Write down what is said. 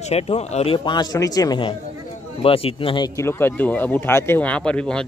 6 ठो और ये 5 ठो नीचे में है। बस इतना है 1 किलो कद्दू। अब उठाते हैं वहाँ पर भी बहुत।